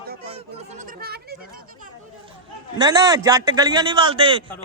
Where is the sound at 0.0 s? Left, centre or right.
Right.